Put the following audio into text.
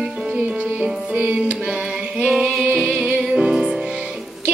It's in my hands.